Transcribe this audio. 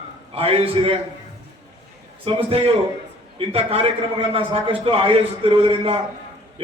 ಆಯೋಜಿಸಿದೆ. ಸಂಸ್ಥೆಯು ಇಂಥ ಕಾರ್ಯಕ್ರಮಗಳನ್ನ ಸಾಕಷ್ಟು ಆಯೋಜಿಸುತ್ತಿರುವುದರಿಂದ.